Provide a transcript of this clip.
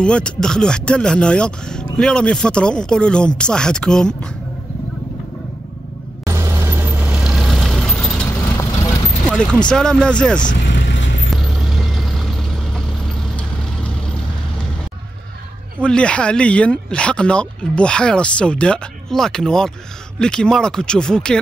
دخلوا حتى لهنايا، اللي راهم يفطروا نقولوا لهم بصحتكم. وعليكم السلام العزيز. واللي حاليا لحقنا البحيرة السوداء Lac Noir، اللي كيما راكم تشوفوا كاين.